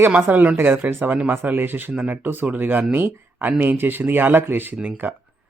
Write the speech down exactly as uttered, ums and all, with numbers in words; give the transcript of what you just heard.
ఇక మసాలాలు ఉంటాయి కదా ఫ్రెండ్స్, అవన్నీ మసాలాలు వేసేసింది అన్నట్టు. చూడరిగా అన్నీ అన్నీ ఏం చేసింది, యాలకులు వేసింది ఇంకా.